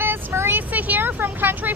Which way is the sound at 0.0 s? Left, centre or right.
Centre.